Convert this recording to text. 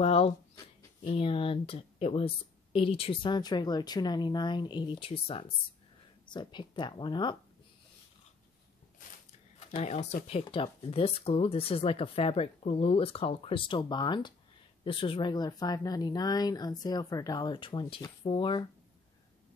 Well, and it was 82 cents, regular $2.99, 82 cents. So I picked that one up. I also picked up this glue. This is like a fabric glue. It's called Crystal Bond. This was regular $5.99, on sale for $1.24.